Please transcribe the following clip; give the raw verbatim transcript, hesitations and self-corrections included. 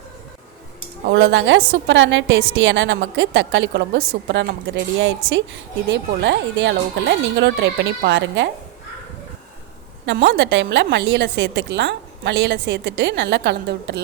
அவ்வளோதாங்க, சூப்பரான டேஸ்டியான நமக்கு தக்காளி குழம்பு சூப்பராக நமக்கு ரெடி ஆயிடுச்சு. இதே போல் இதே அளவுகளில் நீங்களும் ட்ரை பண்ணி பாருங்கள். நம்ம அந்த டைமில் மல்லியலை சேர்த்துக்கலாம். மல்லியலை சேர்த்துட்டு நல்லா கலந்து விட்டுடலாம்.